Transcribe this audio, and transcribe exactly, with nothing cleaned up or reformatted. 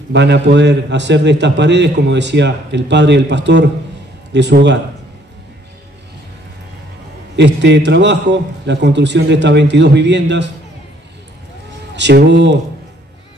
Van a poder hacer de estas paredes, como decía el padre y el pastor, de su hogar. Este trabajo, la construcción de estas veintidós viviendas, llevó